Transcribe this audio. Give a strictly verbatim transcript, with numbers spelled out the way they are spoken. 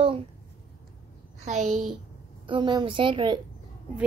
Thì hôm nay mình sẽ.